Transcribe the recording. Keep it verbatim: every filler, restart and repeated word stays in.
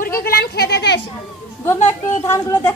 মুরগিগুলান খেতে দেস। বোমা একটু ধানগুলো।